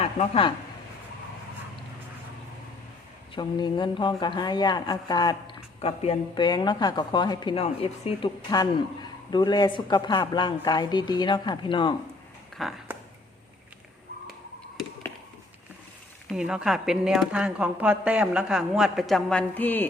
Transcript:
กเนาะค่ะ ช่วงนี้เงินทองก็หายากอากาศก็เปลี่ยนแปลงเนาะค่ะก็ขอให้พี่น้อง FC ทุกท่าน ดูแลสุขภาพร่างกายดีๆเนาะค่ะ พี่น้องค่ะ นี่เนาะค่ะ เป็นแนวทางของพ่อแต้มเนาะค่ะงวดประจำวันที่